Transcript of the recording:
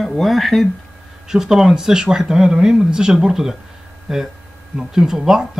واحد. شوف طبعا ما تنساش 1 88، ما تنساش ال port ده، نقطتين فوق بعض.